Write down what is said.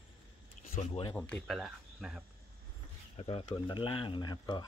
ส่วนหัวเนี่ยผมติดไปแล้วนะครับ แล้วก็ส่วนด้านล่างนะครับ ก็